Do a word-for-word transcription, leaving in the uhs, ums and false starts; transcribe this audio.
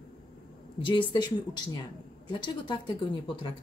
Gdzie jesteśmy uczniami. Dlaczego tak tego nie potraktujemy?